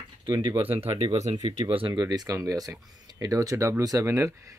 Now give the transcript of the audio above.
20%, 30%, 50% করে ডিসকাউন্ট দিয়ে আছে। এটা হচ্ছে W7-এর।